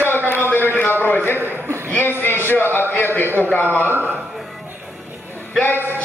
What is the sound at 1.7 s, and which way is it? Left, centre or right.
Speech, right.